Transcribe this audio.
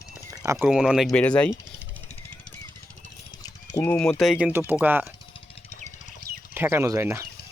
আক্রমণ অনেক বেড়ে যায়, কোনো মতেই কিন্তু পোকা ঠেকানো যায় না।